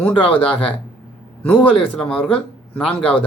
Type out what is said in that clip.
மூன்றாவதாக நூஹ் அலைஹிஸ்ஸலாம் அவர்கள் நான்காவது.